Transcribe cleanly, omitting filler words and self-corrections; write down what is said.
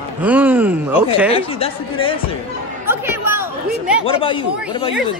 Okay. Actually, that's a good answer. Okay, well, we met. What about you? What about you?